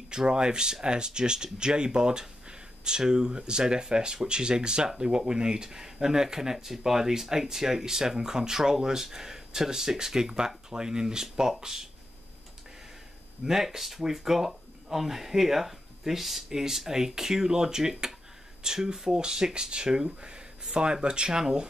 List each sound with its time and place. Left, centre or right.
0.1 s speech: centre
13.5 s speech: centre